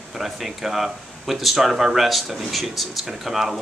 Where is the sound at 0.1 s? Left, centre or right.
Centre.